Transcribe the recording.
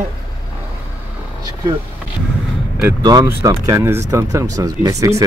Çıkıyor. Evet, Doğan Ustam, kendinizi tanıtır mısınız? Meslek.